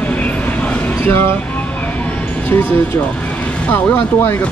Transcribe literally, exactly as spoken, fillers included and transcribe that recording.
加七十九啊，我又按多按一个。